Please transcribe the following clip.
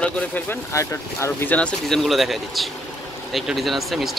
Order করে ফেলবেন। আর একটা আরও ডিজাইন আছে, ডিজাইনগুলো দেখাই দিচ্ছি। একটা ডিজাইন আছে মিষ্টি।